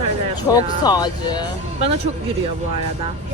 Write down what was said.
Çok sağcı. Bana çok yürüyor bu arada.